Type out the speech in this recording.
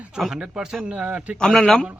100% ঠিক। আপনার নাম?